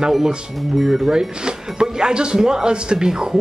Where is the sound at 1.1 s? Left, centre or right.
Centre.